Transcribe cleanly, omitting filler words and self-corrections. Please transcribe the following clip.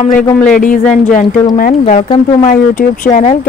Assalamualaikum ladies and gentlemen, welcome to my YouTube channel.